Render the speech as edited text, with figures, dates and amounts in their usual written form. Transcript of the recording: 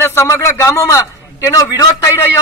સમગ્ર ગામોમાં તેનો વિરોધ થઈ રહ્યો.